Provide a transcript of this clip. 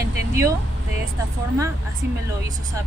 Entendió de esta forma, así me lo hizo saber.